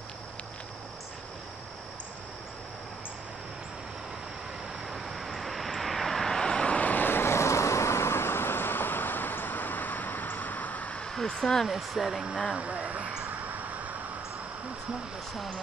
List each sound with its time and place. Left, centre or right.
4.9 s vehicle: centre
6.7 s vehicle: left
7.1 s vehicle: left
11.0 s a sound: centre
11.6 s speech: centre
12.5 s a sound: right